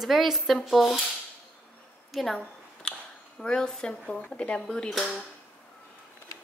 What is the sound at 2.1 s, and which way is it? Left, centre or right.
Speech, centre.